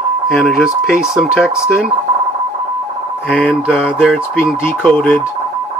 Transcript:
And I just paste some text in, and there it's being decoded.